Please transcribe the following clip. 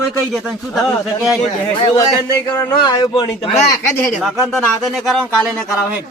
કહી દે તને શું તકલીફ છે કે. હું લગન નહીં કરવાનો આવ્યો પણ તમારે. હા, કહી દે હેડ. લગન તો નાતે ને કરાવ, કાલે ને કરાવ હેડ.